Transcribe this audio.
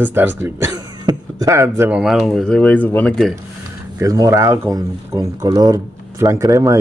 Starscream. Se mamaron, güey. Ese güey supone que es morado con color flan crema.